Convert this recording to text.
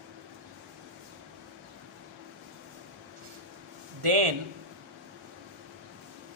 Then.